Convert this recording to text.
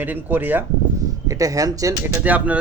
Made in Korea. এটা hand chain, এটা দিয়ে আপনারা।